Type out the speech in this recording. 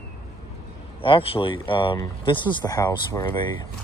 Actually, this is the house where they